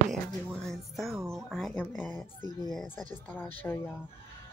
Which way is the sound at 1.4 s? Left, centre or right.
Centre.